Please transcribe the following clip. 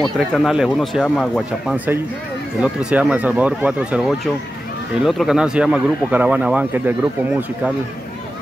Tres canales, uno se llama Ahuachapán 6, el otro se llama El Salvador 408, el otro canal se llama Grupo Caravana Van, que es del grupo musical.